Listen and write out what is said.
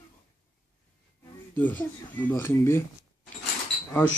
Dur. Dur bakayım bir. Aç.